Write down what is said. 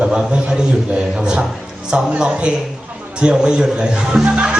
แบบว่าไม่ค่อยได้หยุดเลยครับผม ครับซ้อมร้องเพลง เที่ยวไม่หยุดเลยครับ